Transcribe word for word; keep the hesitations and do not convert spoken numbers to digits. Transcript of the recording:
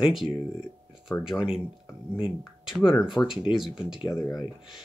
Thank you for joining. I mean, two hundred fourteen days we've been together. I.